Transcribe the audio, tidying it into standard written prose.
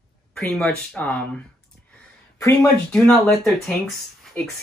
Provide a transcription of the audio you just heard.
Pretty much do not let their tanks exceed.